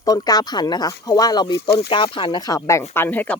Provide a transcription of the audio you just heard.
ต้นกล้าพันธุ์นะคะ เพราะว่าเรามีต้นกล้าพันธุ์นะคะ แบ่งปันให้กับ